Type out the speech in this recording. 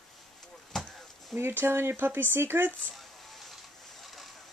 Were you telling your puppy secrets?